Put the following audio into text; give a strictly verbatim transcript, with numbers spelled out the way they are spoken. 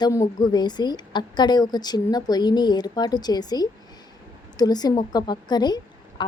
ముగ్గు వేసి అక్కడే ఒక చిన్న పొయ్యిని ఏర్పాటు చేసి తులసి మొక్క పక్కనే.